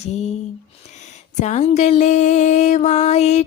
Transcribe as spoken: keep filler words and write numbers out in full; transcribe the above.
चांगले वाईट.